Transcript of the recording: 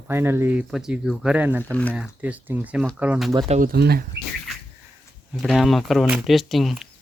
Finally પહોંચી ગયું ઘરે ને તમને ટેસ્ટિંગ શેમાં કરવાનું બતાવું તમને. આપણે આમાં કરવાનું ટેસ્ટિંગ.